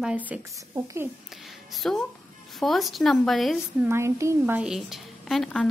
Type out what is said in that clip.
By 6. Okay, so first number is 19 by 8 and